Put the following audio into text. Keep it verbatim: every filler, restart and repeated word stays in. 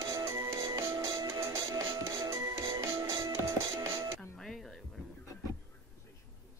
I might like, what am I?